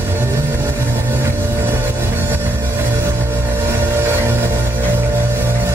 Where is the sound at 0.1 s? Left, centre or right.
Right.